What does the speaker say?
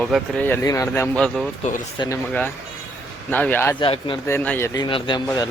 ಹೋಗ್ಬೇಕ್ರಿ. ಎಲ್ಲಿಗೆ ನಡ್ದೆ ಎಂಬುದು ತೋರಿಸ್ತೇನೆ ನಿಮಗೆ. ನಾವು ಯಾವ ಜಾಗಕ್ಕೆ ನಡ್ದೆ, ನಾ ಎಲ್ಲಿಗೆ ನಡ್ದೆ ಎಂಬುದು.